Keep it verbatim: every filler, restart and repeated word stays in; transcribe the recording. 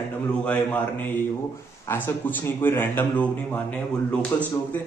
Random लोग आए मारने, ये वो, ऐसा कुछ नहीं, कोई रैंडम लोग नहीं मारने, वो लोकल्स लोग थे।